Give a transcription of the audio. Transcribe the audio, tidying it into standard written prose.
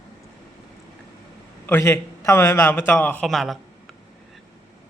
โอเค ถ้ามันไม่มาไม่ต้องเอาเข้ามาแล้ว